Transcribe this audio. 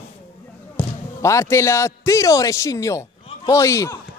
Parte il tiro, Rescigno, poi